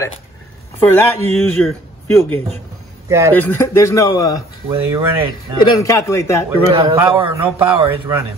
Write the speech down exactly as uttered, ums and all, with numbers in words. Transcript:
For that, you use your fuel gauge. Got it. There's, there's no, uh, Whether you run it, uh, it doesn't calculate that. Whether you run power or no power, it's running.